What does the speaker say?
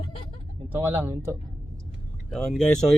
Hinto ka lang, hinto. Yun guys, so.